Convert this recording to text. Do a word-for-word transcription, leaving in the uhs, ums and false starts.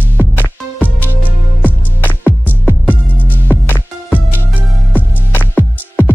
(no speech)